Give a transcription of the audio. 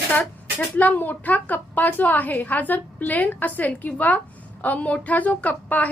ह्यातला मोठा कप्पा जो आहे हा जर प्लेन असेल किंवा मोठा जो कप्पा आहे.